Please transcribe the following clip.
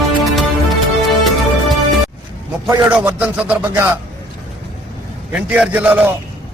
37వ వర్ధంతి సందర్భంగా ఎన్టీఆర్ జిల్లాలో